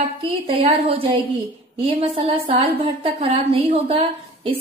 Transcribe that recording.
आपकी तैयार हो जाएगी। ये मसाला साल भर तक खराब नहीं होगा।